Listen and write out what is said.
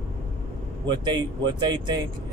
what they think.